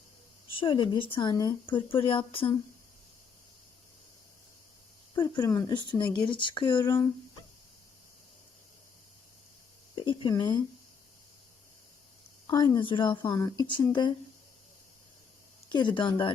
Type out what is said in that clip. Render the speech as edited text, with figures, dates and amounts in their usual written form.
Şöyle bir tane pırpır yaptım. Pırpırımın üstüne geri çıkıyorum. Ve ipimi aynı zürafanın içinde geri döndürdüm.